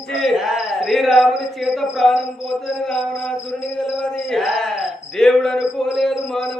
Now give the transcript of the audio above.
శ్రీరాముని చేత ప్రాణం పోతుందని రావణాసురునికి తెలియదు. దేవుడు అనుకోలేదు, మానవ.